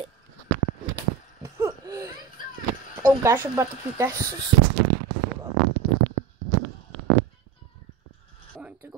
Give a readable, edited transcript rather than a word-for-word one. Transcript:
Oh gosh, I'm about to puke, guys.